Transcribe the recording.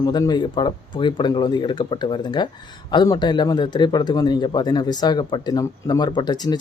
முதன்மை புகைப்படங்கள் வந்து எடுக்கப்பட்டு வருதுங்க. அது மட்டும் இல்லாமல் இந்த திரைப்படத்துக்கு வந்து நீங்கள் பார்த்தீங்கன்னா விசாகப்பட்டினம் இந்த மாதிரிப்பட்ட சின்ன